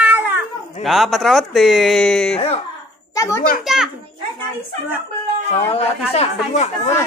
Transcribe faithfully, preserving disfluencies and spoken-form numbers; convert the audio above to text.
Dapat roti. Ayo. Cak goceng, Cak. Salat Isya berdua.